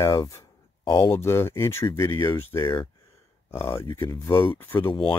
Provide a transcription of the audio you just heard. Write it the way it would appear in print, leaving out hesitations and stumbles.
Have all of the entry videos there. You can vote for the one.